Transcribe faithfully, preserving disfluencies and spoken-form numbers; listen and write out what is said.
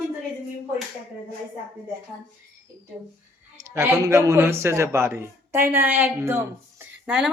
কিন্তু এই যে মিম পরিষ্কার করে ফেলাইছে, আপনি দেখান একটু। একদম এখন মনে হচ্ছে যে বাড়ি, তাই না? একদম। নাহলে।